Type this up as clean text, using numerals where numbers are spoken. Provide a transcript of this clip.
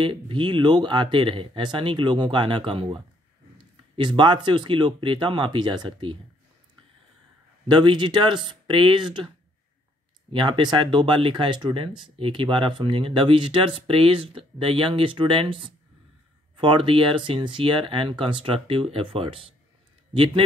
भी लोग आते रहे, ऐसा नहीं कि लोगों का आना कम हुआ। इस बात से उसकी लोकप्रियता मापी जा सकती है। The visitors praised, यहाँ पे शायद दो बार लिखा है स्टूडेंट्स, एक ही बार आप समझेंगे। The visitors praised the young students for their sincere and constructive efforts. जितने